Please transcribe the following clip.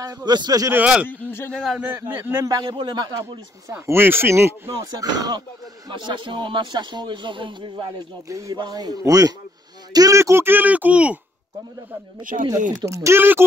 Respè jeneral. M jeneral, men m pa gen pwoblèm ak lapolis pou sa. Wi, fini. Non, senpleman, m ap chache yon rezon pou m viv alèz nan peyi, e pa anyen. Wi. Kilikou, kilikou. Kòmandan pa m yo, mete minòt pito mwen. Kilikou.